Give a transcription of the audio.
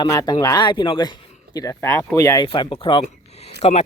มาตั้งหลายพี่น้องเอ้ยจิตอาสาผู้ใหญ่ฝ่ายปกครองเข้ามา